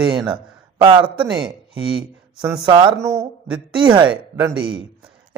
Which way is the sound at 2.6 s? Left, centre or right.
Centre.